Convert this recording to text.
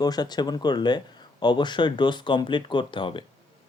ঔষধ সেবন করলে অবশ্যই ডোজ কমপ্লিট করতে হবে।